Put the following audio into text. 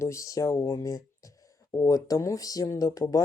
Xiaomi. От, тому всім до побачення.